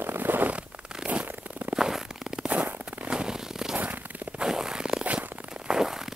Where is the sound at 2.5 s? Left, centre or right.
Right.